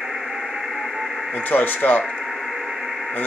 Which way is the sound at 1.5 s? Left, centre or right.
Left.